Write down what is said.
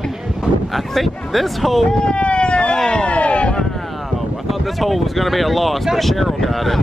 I think this hole, oh wow. I thought this hole was going to be a loss, but Cheryl got it.